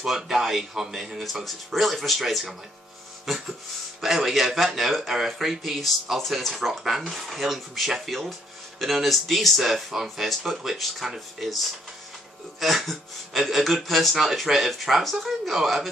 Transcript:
Won't Die on me in this one, 'cause it's really frustrating. I'm like... But anyway, yeah, Vet Note are a three-piece alternative rock band hailing from Sheffield. They're known as D-Surf on Facebook, which kind of is a good personality trait of Travs, I think, or whatever.